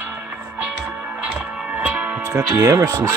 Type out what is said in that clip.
It's got the Emerson